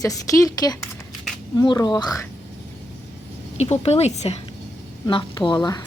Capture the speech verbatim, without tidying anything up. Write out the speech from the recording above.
Скільки мурах і попелиця напала.